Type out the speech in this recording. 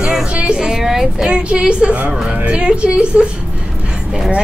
Dear Jesus. Stay right there. Dear Jesus. All right. Dear Jesus. Stay right.